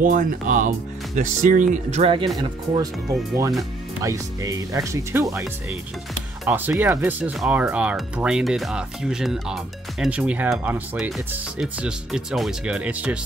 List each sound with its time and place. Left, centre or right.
0.0 s speech: right; by 2.9 s centre
4.0 s speech: centre